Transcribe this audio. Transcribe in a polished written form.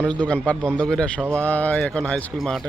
মানুষ দোকানপাট বন্ধ করে সবাই এখন হাই স্কুল মাঠে।